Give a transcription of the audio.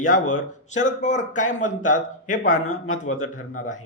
यावर शरद पवार काय म्हणतात हे पाहणं महत्त्वाचं ठरणार आहे.